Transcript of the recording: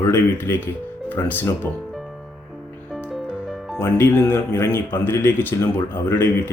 അവളുടെ വീട്ടിലേക്ക് ഫ്രണ്ട്സിനൊപ്പം. വണ്ടിയിൽ നിന്ന് ഇറങ്ങി പന്തലിലേക്ക് ചെല്ലുമ്പോൾ അവരുടെ വീട്ടിൽ.